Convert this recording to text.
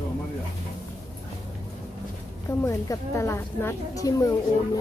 ก็เหมือนกับตลาดนัดที่เมืองโอมิ